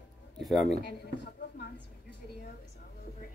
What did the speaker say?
You feel me? And in a couple of months, when your video is all over.